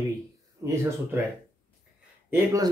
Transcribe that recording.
ये इसका सूत्र है। ए प्लस।